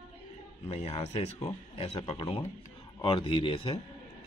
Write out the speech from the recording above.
मैं यहाँ से इसको ऐसे पकड़ूंगा और धीरे से।